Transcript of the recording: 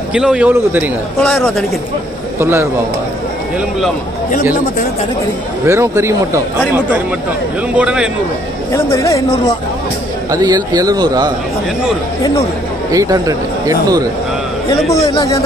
Kilo எவ்வளோக்கு தெரியுங்க? 900 ரூபா தனிக்கறி. 900 ரூபாவா? எலும்பு இல்லாம. எலும்பு இல்லாம தனி தனி. வெறும் கறி மட்டும். கறி மட்டும். கறி மட்டும். எலும்போடனா 800 ரூபா. எலும்பு கறினா 800 ரூபா. அது 700ஆ? 800. 800. 800 800. எலும்பு எல்லாம் சேர்ந்து.